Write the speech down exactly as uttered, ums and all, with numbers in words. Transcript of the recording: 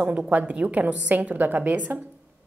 Do quadril, que é no centro da cabeça.